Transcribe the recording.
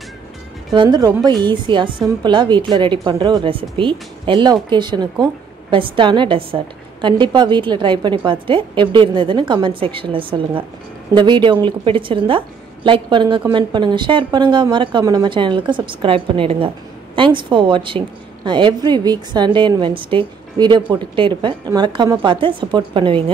இது வந்து ரொம்ப ஈஸியாக சிம்பிளாக வீட்டில் ரெடி பண்ணுற ஒரு ரெசிபி. எல்லா ஒகேஷனுக்கும் பெஸ்ட்டான டெசர்ட். கண்டிப்பாக வீட்டில் ட்ரை பண்ணி பார்த்துட்டு எப்படி இருந்ததுன்னு கமெண்ட் செக்ஷனில் சொல்லுங்கள். இந்த வீடியோ உங்களுக்கு பிடிச்சிருந்தா லைக் பண்ணுங்கள், கமெண்ட் பண்ணுங்கள், ஷேர் பண்ணுங்கள். மறக்காமல் நம்ம சேனலுக்கு சப்ஸ்கிரைப் பண்ணிவிடுங்க. Thanks for வாட்சிங். நான் every week Sunday and Wednesday video போட்டுக்கிட்டே இருப்பேன். மறக்காமல் பார்த்து சப்போர்ட் பண்ணுவீங்க.